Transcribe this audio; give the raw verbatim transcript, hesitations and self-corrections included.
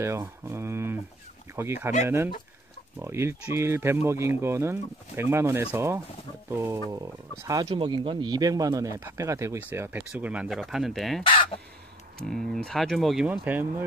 음, 거기 가면은 뭐 일주일 뱀 먹인 거는 백만 원에서 또 사 주 먹인 건 이백만 원에 판매가 되고 있어요. 백숙을 만들어 파는데, 음, 사 주 먹이면 뱀을